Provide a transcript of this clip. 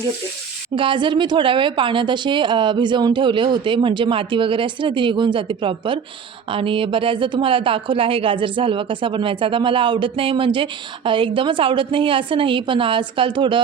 घेते. गाजर मी थोडा वेळ पाण्यात असे भिजवून ठेवले होते, म्हणजे माती वगैरे असते ना ती निघून जाते प्रॉपर. आणि बऱ्याचदा तुम्हाला दाखवलं आहे गाजरचा हलवा कसा बनवायचा. आता मला आवडत नाही म्हणजे एकदमच आवडत नाही असं नाही, पण आजकाल थोडं.